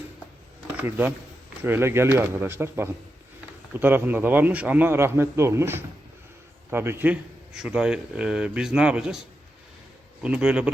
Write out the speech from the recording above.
Şuradan şöyle geliyor arkadaşlar. Bakın. Bu tarafında da varmış ama rahmetli olmuş. Tabii ki şurada biz ne yapacağız? Bunu böyle.